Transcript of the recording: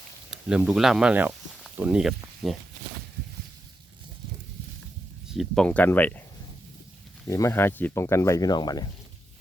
เริ่มลุกลามมาแล้วต้นนี้ก็เนี่ย ฉีดป้องกันไว้ นี่มาหาฉีดป้องกันไว้พี่น้องบัดนี้